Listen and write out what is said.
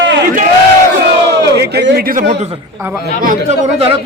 एक एक मिठीचा photo sir. आमचं बोलून झालं.